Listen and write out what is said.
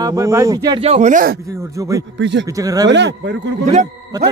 भाई, पीछे हट जाओ। कौन है? पीछे हट जाओ भाई। पीछे। पीछे कर रहा है भाई। भाई, रुको, रुको, रुको।